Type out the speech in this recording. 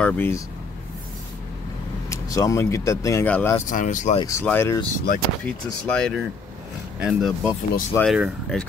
Arby's. So I'm gonna get that thing I got last time. It's like sliders, like a pizza slider and the buffalo slider. It's